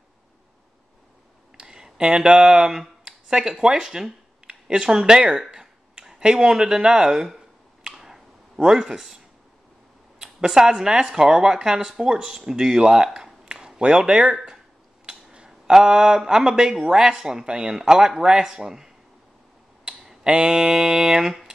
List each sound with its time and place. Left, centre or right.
1.6 s speech: centre
6.0 s speech: centre
7.2 s a sound: centre
8.5 s speech: centre
10.1 s speech: centre
20.2 s speech: right